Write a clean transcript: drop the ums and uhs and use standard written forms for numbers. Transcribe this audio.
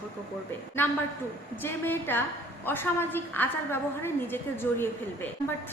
করবে। নাম্বার 2, যে মেয়েটা অসামাজিক আচার ব্যবহারে নিজেকে জড়িয়ে ফেলবে। নাম্বার